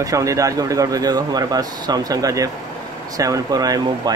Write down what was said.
आज के वीडियो हमारे पास सैमसंग का J7 prime mobile.